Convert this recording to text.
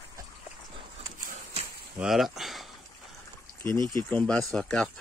Voilà. Kenny qui combat sa carpe.